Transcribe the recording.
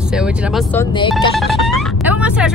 Eu vou tirar uma soneca. Eu vou mostrar.